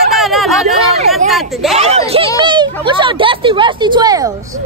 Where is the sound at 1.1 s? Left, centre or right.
Centre.